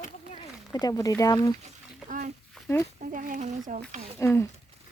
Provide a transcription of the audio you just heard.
เขาเจ้าบ่ได้ดำ อ้อย หึ ต้องจะไม่ให้มีสองใส่ อืม